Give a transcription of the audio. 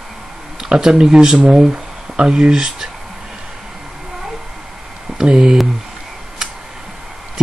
I didn't use them all. I used